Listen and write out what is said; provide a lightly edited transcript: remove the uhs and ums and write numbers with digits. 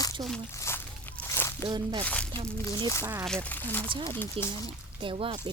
ชม เดินแบบทำอยู่ในป่าแบบธรรมชาติจริงๆนะเนี่ยแต่ว่าเป็น